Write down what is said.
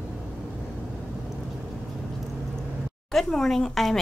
Good morning. I'm